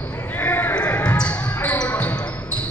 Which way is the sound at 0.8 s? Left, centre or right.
Centre.